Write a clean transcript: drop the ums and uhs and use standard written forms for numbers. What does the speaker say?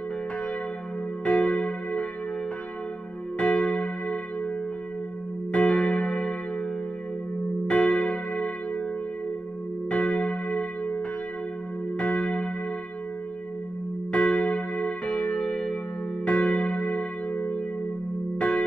(no speech)